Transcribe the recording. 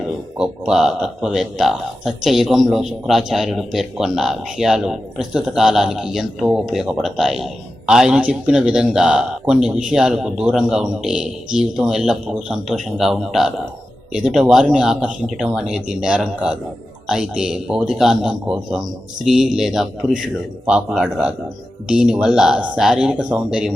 గొప్ప తత్వవేత్త. సత్యయుగంలో శుక్రాచార్యుడు పేర్కొన్న విషయాలు ప్రస్తుత కాలానికి ఎంతో ఉపయోగపడతాయి. ఆయన చెప్పిన విధంగా కొన్ని విషయాలకు దూరంగా ఉంటే జీవితం ఎల్లప్పుడూ సంతోషంగా ఉంటారు. ఎదుట వారిని ఆకర్షించడం అనేది నేరం కాదు. అయితే భౌతిక అందం కోసం స్త్రీ లేదా పురుషులు పాకులాడరాదు. దీనివల్ల శారీరక సౌందర్యం.